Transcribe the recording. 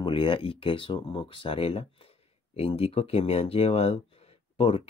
Molida y queso mozzarella. E indico que me han llevado porque.